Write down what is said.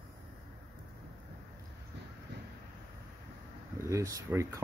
It is very